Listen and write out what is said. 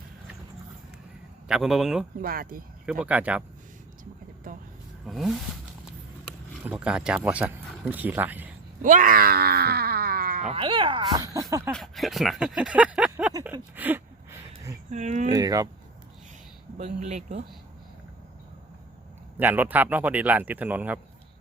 จับเพิ่นมาเบิ่งดู บาติ คือบ่กล้าจับ ฉันบ่กล้าจับต่อ อื้อบ่กล้าจับว่าซั่นมันขี้ลาย ว้า เอา นะนี่ครับ เบิ่งเล็กดู ย่านรถทับเนาะพอดีลานติดถนนครับ